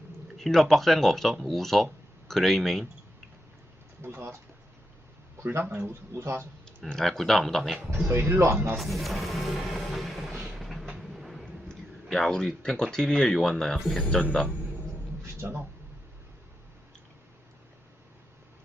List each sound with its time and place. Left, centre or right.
0.3 s speech: centre
4.0 s speech: right
5.4 s speech: right
6.7 s speech: centre
8.1 s speech: right
8.8 s music: centre
11.0 s a sound: centre
11.7 s speech: centre